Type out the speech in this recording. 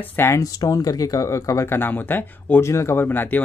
Sandstone करके cover का नाम होता है, ओरिजिनल कवर बनाती है।